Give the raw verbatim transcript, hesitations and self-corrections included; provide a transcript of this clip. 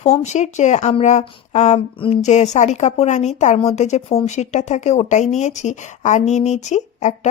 Foam sheet, যে আমরা যে শাড়ি কাপড় আনি তার মধ্যে যে ফোম শিটটা থাকে ওটাই নিয়েছি। আর নিয়ে নিয়েছি একটা।